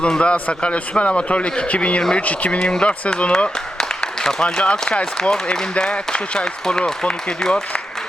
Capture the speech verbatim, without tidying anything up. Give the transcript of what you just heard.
Sakarya Süper Amatör Lig iki bin yirmi üç iki bin yirmi dört sezonu Sapanca Akçayspor evinde Kışlaçayspor'u konuk ediyor.